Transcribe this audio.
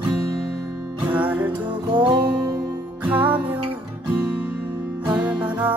나를 두고 가면 얼마나.